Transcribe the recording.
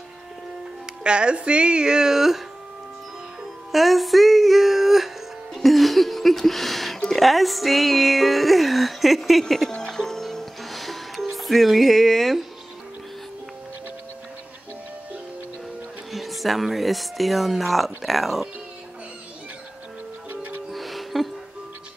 I see you. I see you. I see you. Silly head. Summer is still knocked out.